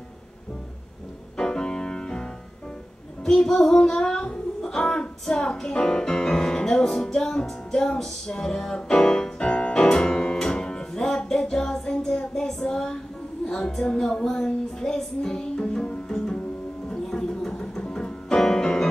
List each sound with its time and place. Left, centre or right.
1.3 s music: centre
3.3 s child singing: centre
13.5 s music: centre